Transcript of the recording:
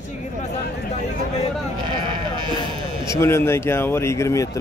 3 milliondan kam bor, 27.